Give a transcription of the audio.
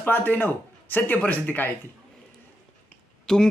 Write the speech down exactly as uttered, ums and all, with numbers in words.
पाहतोय ना हो, सत्य परिस्थिती काय आहे ती. तुम.